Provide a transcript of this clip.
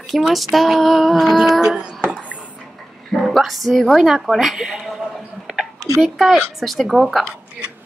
来ました。わ、すごいな、これ。でっかい。そして豪華。